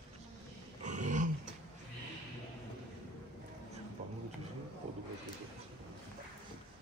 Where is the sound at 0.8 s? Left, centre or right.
Right.